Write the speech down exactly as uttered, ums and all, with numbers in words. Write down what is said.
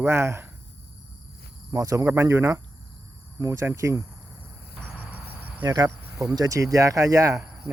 ว่า เหมาะสมกับมันอยู่เนาะ มูซันคิง เนี่ยครับ ผมจะฉีดยาฆ่าหญ้า